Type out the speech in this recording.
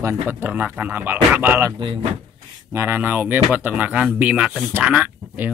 Bukan peternakan abal-abalan tuh ya mah. Ngaranna oge peternakan Bima Kencana. Ya.